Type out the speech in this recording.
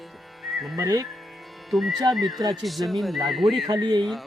Number 1, तुमच्या मित्राची जमीन लागवडीखाली येईल.